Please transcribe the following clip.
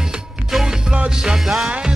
Those bloodshot eyes.